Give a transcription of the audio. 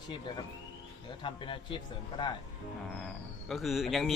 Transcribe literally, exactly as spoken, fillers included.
ชีพเลยครับหรือทำเป็นอาชีพเสริมก็ได้ อ๋อก็คือยังมี